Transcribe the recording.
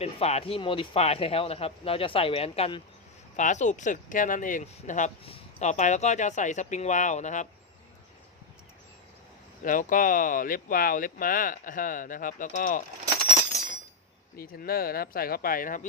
เป็นฝาที่ modify แล้วนะครับ เราจะใส่แหวนกันฝาสูบสึกแค่นั้นเองนะครับ ต่อไปเราก็จะใส่สปริงวาลนะครับ แล้วก็เล็บวาลเล็บม้านะครับ แล้วก็ รีเทนเนอร์นะครับใส่เข้าไปนะครับ